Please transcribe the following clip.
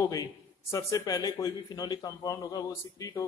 गई। सबसे पहले कोई भी फिनोलिक कंपाउंड होगा वो सिक्रीट हो।